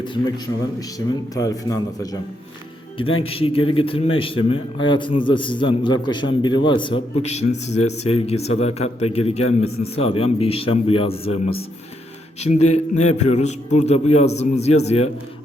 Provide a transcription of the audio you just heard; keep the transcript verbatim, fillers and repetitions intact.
Getirmek için olan işlemin tarifini anlatacağım. Giden kişiyi geri getirme işlemi, hayatınızda sizden uzaklaşan biri varsa bu kişinin size sevgi, sadakatle geri gelmesini sağlayan bir işlem bu yazdığımız. Şimdi ne yapıyoruz? Burada bu yazdığımız yazıya